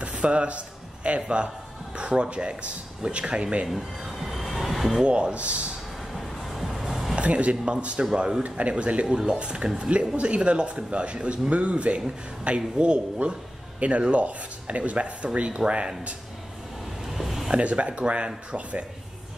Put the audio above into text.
The first ever project which came in was, I think it was in Munster Road, and it was a little loft. It wasn't even a loft conversion, it was moving a wall in a loft, and it was about 3 grand. And it was about a grand profit.